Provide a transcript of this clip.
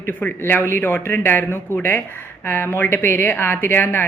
Beautiful lovely daughter ഉണ്ടായിരുന്നു കൂടെ. മോളുടെ പേര് ആതിര എന്നാണ്.